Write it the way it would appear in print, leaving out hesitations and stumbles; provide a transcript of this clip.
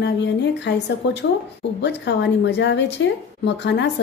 બનાવી અને ખાઈ શકો છો. ખૂબ જ ખાવાની મજા આવે છે. મખાના.